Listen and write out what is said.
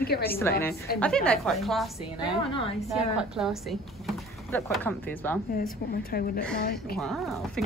Just to let you know. I think they're quite classy, you know. They are nice, yeah. They're quite classy. Look quite comfy as well. Yeah, it's what my toe would look like. Wow.